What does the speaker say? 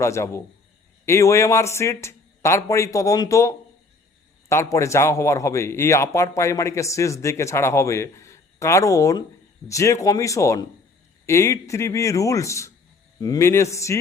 যাব। এই OMR sheet, তারপরেই তদন্ত, তারপরে যা হওয়ার হবে। এই আপার প্রাইমারিকে শেষ দেখে ছাড়া হবে। কারণ যে commission 8(3)(b) rules মেনে।